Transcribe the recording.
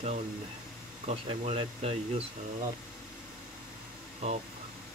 Down, because emulator use a lot of.